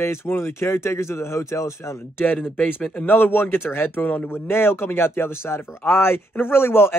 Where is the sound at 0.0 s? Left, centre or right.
Left.